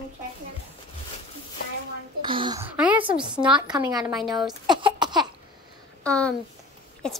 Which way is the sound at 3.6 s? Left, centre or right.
Centre.